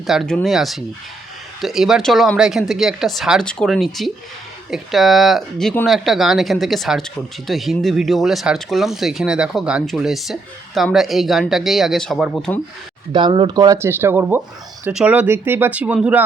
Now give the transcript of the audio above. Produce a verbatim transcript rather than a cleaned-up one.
তার জন্যই আসেনি। তো এবার চলো আমরা এখান থেকে একটা সার্চ করে নিচ্ছি, একটা যে কোনো একটা গান এখান থেকে সার্চ করছি। তো হিন্দি ভিডিও বলে সার্চ করলাম, তো এখানে দেখো গান চলে এসছে। তো আমরা এই গানটাকেই আগে সবার প্রথম ডাউনলোড করার চেষ্টা করব। তো চলো দেখতেই পাচ্ছি বন্ধুরা।